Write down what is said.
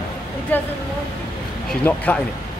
It doesn't like it. She's not cutting it.